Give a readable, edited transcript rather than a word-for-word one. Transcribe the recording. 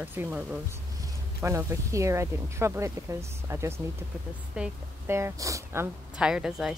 Three more rows. One over here, I didn't trouble it because I just need to put a stake there. I'm tired as I